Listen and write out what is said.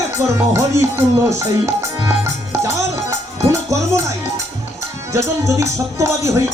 কর্ম হরি তুল্য সেই, যার কোনো কর্ম নাই, যখন যদি সত্যবাদী হই।